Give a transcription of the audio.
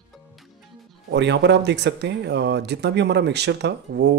और यहाँ पर आप देख सकते हैं जितना भी हमारा मिक्सचर था वो